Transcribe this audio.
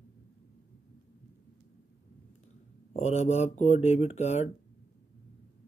और अब आपको डेबिट कार्ड।